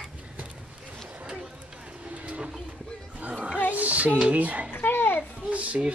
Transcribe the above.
Let's see. See.